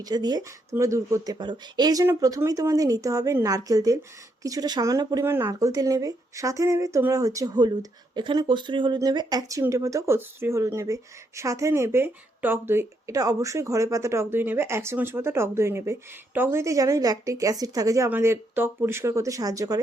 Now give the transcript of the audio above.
এটা দিয়ে তোমরা দূর করতে পারো। এই জন্য প্রথমেই তোমাদের নিতে হবে নারকেল তেল। কিছুটা সামান্য পরিমাণ নারকেল তেল নেবে, সাথে নেবে তোমরা হচ্ছে হলুদ। এখানে কস্তুরি হলুদ নেবে, এক চিমটে মতো কস্তুরি হলুদ নেবে। সাথে নেবে টক দই, এটা অবশ্যই ঘরে পাতা টক দই নেবে, এক চামচ মতো টক দই নেবে। টক দইতে জানোই ল্যাকটিক অ্যাসিড থাকে, যে আমাদের ত্বক পরিষ্কার করতে সাহায্য করে।